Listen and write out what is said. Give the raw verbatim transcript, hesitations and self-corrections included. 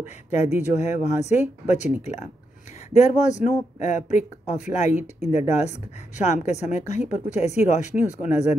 कैदी जो है वहाँ से बच निकला। There was no prick of light in the dusk. शाम के समय कहीं पर कुछ ऐसी रोशनी उसको नज़र।